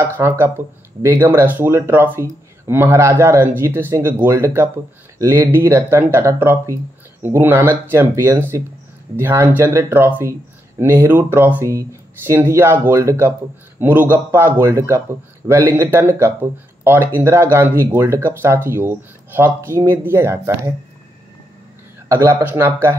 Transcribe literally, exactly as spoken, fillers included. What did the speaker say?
Khan cup, Begum Rasool trophy, Maharaja Ranjit Singh gold cup, lady Ratan Tata trophy, Guru Nanak championship, Dhyanchand trophy, Nehru trophy, Scindia gold cup, Murugappa gold cup, Wellington cup और Indira Gandhi gold cup साथियों hockey में दिया जाता है। अगला प्रश्न आपका।